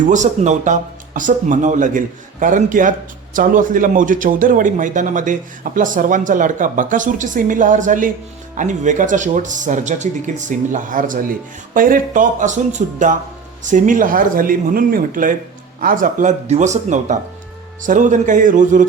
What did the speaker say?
दिवसच नव्हता असंच म्हणावं लागेल, कारण की आज चालू असलेला मौजे चौधरवाडी मैदानामध्ये आपला सर्वांचा लाडका बकासूरची सेमीला हार झाली आणि वेगाचा शेवट सर्जाची देखील सेमीला हार झाली. पहिरे टॉप असून सुद्धा सेमीला हार झाली, म्हणून मी म्हटलंय आज आपला दिवसच नव्हता. सर्वजण काही रोज रोज.